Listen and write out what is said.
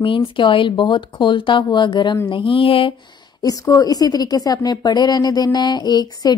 Means कि oil बहुत खोलता हुआ गर्म नहीं है। इसको इसी तरीके से आपने पड़े रहने देना है 1 से।